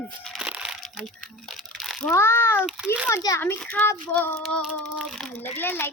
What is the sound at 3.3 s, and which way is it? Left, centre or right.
Speech, left.